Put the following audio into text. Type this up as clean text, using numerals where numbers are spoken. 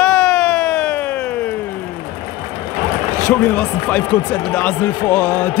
Junge, was ein Pfeifkonzert mit Arsenal vor.